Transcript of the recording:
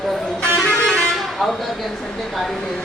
Outdoor games అంటే ఖాళీ లేదు.